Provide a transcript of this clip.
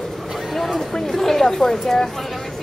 You don't need to bring your plate up for it, Kara.